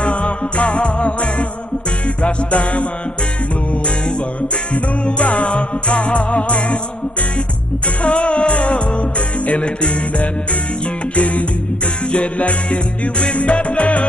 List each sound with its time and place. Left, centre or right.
0.0 s music: left
5.0 s music: left
8.0 s music: left